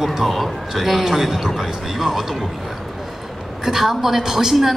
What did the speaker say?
곡 더 저희가 네. 청해 듣도록 하겠습니다. 이건 어떤 곡인가요? 그 다음번에 더 신나는.